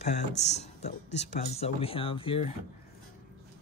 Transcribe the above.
These pads that we have here.